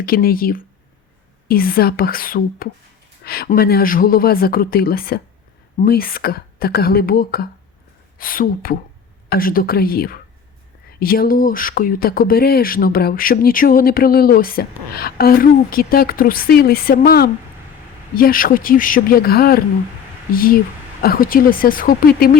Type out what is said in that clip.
Не їв. І запах супу. У мене аж голова закрутилася. Миска така глибока, супу аж до країв. Я ложкою так обережно брав, щоб нічого не пролилося, а руки так трусилися, мам. Я ж хотів, щоб як гарно їв, а хотілося схопити.